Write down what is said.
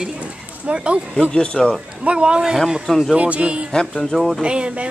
He just Morgan Wallen, Hamilton, Georgia. Hampton, Georgia. And